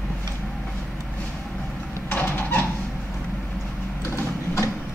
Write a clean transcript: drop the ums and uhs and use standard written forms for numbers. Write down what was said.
(no speech)